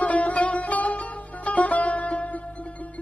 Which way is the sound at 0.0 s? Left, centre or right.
Left.